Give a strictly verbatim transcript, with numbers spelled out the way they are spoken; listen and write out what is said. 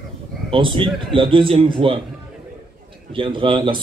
Ensuite, la deuxième voie viendra la.